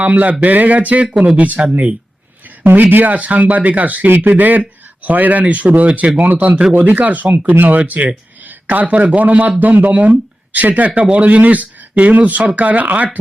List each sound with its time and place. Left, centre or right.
0.0 s speech: right
2.9 s a man's voice: right